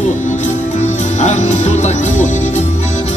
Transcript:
Antu takua.